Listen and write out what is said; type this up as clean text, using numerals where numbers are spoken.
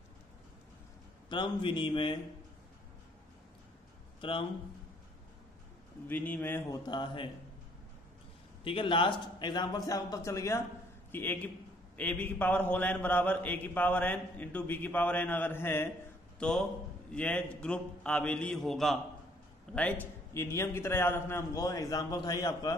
क्रम विनिमय होता है। ठीक है, लास्ट एग्जांपल से आपको पता चल गया कि ए बी की power whole N बराबर ए की power N into B की पावर एन अगर है तो यह ग्रुप आबेली होगा, राइट। ये नियम की तरह याद रखना है हमको, एग्जाम्पल था ही आपका।